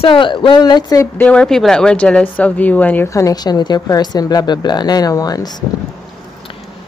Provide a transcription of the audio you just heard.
So, well, let's say there were people that were jealous of you and your connection with your person, blah, blah, blah. Nine of Wands.